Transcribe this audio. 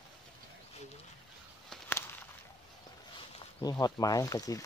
มีฮอดหมายก็สิ